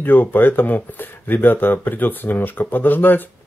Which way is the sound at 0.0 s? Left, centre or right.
Left.